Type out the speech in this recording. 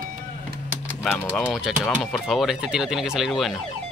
Vamos, vamos muchachos, vamos por favor, este tiro tiene que salir bueno.